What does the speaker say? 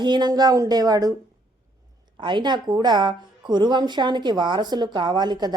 బలహీనంగా ఉండేవాడు. అయినా కూడా కురువంశానికి వారసులు కావాలి కదా.